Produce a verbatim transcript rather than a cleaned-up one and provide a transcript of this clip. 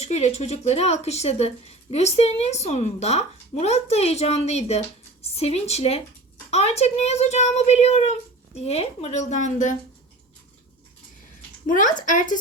Coşkuyla çocukları alkışladı. Gösterinin sonunda Murat da heyecanlıydı. Sevinçle "Artık ne yazacağımı biliyorum" diye mırıldandı. Murat ertesi